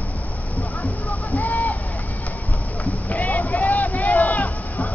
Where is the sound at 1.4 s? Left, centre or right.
Left.